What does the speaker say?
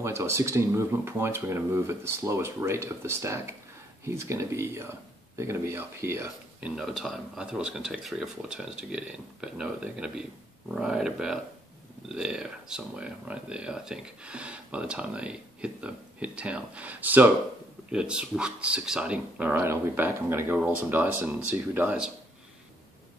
Points or 16 movement points. We're going to move at the slowest rate of the stack. He's going to be, they're going to be up here in no time. I thought it was going to take 3 or 4 turns to get in, but no, they're going to be right about there somewhere, right there, I think, by the time they hit town. So it's exciting. All right, I'll be back. I'm going to go roll some dice and see who dies.